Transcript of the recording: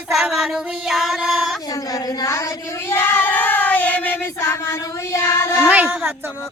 సామాను ఉయ్యాల, చంద్రుడు నాగటి ఉయ్యాల, ఏమేమి సామాను ఉయ్యాల. అమ్మాయి.